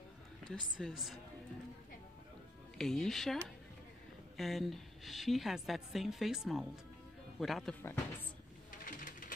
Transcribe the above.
This is Aisha, and she has that same face mold without the freckles.